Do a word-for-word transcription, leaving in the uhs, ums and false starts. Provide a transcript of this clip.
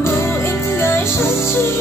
不应该生气。